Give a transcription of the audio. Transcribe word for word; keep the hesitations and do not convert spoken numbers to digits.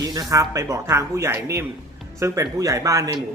นะครับ ไปบอกทางผู้ใหญ่นิ่ม ซึ่งเป็นผู้ใหญ่บ้านในหมู่